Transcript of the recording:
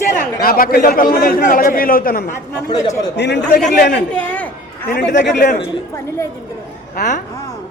నా పక్కింటి వాళ్ళ పిల్లల్ని పెంచిన అలాగే ఫీల్ అవుతానమ్మా. నేను ఇంటి దగ్గర లేనండి, నేను ఇంటి దగ్గర లేను. పని లేదు ఇందులో. ఆ? ఆ.